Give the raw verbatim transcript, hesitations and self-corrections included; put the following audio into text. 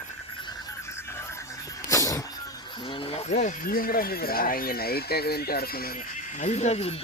ஏ, நீ எங்கடா இங்க? நான் இங்கே நைட்டாக இருக்குதுன்ட்டு வர சொன்னாங்க. நைட் ஆகுது.